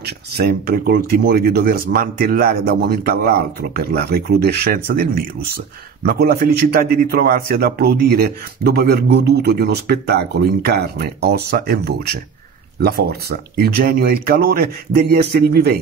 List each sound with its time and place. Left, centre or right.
0.0 s a man's voice: right